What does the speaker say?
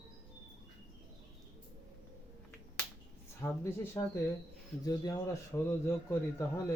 26-এর সাথে যদি আমরা 16 যোগ করি তাহলে।